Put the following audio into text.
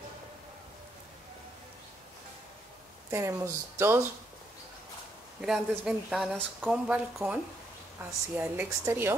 Tenemos dos grandes ventanas con balcón hacia el exterior.